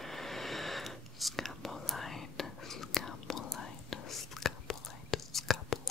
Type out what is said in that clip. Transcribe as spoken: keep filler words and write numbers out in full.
Scapolite, scapolite, scapolite, scapolite.